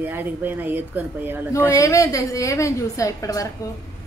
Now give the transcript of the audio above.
ఆడికి పోయినా ఎత్తుకొని పోయేవాళ్ళం. నువ్వు ఏమేం చూసావు ఇప్పటి వరకు?